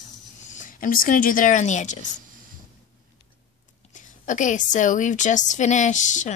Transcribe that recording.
I'm just going to do that around the edges. Okay, so we've just finished.